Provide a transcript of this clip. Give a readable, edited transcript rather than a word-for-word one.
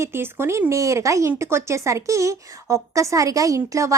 తీసుకుని నేరుగా ఇంటికొచ్చేసరికి ఒక్కసారిగా ఇంట్లో.